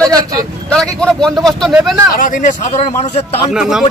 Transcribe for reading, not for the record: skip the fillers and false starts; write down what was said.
যাচ্ছে, তারা কি কোনো বন্দোবস্ত নেবে না? সারাদিনে সাধারণ মানুষের।